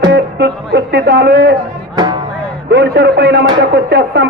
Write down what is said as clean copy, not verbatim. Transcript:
कुस्ती चालू आहे. 200 रुपये इनामाच्या कुस्त्या.